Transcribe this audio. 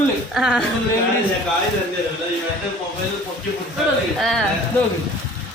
ആ. കായ് തന്നെ. എന്റെ മൊബൈൽ പൊക്കി പിടിച്ചാൽ. ആ. നോക്ക്.